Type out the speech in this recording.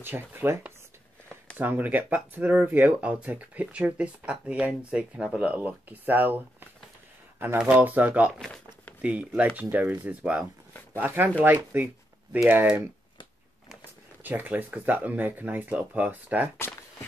Checklist. So I'm going to get back to the review. I'll take a picture of this at the end so you can have a little look yourself. And I've also got the legendaries as well. But I kind of like the checklist because that will make a nice little poster.